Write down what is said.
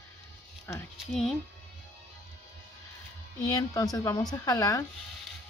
Aquí. Y entonces vamos a jalar.